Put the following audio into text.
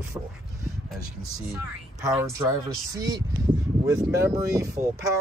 As you can see, power driver's seat with memory, full power.